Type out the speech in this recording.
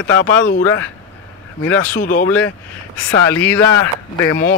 Tapa dura. Mira su doble salida de